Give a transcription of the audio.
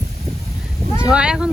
ঝড় এখন।